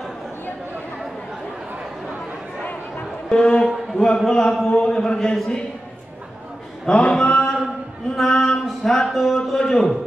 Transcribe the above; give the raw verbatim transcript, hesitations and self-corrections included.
Dua bola lampu emergensi nomor enam satu tujuh.